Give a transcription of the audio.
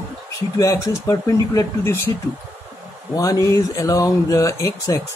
C2 axis perpendicular to the C2. One is along the x-axis.